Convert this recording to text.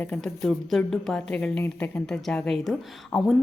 ದೊಡ್ಡ ದೊಡ್ಡ ಪಾತ್ರೆಗಳನ್ನ ಇಡ್ತಕ್ಕಂಥ ಜಾಗ ಇದು. ಆ ಒಂದು.